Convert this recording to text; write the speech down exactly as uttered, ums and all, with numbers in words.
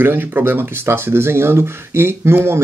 Grande problema que está se desenhando e no momento.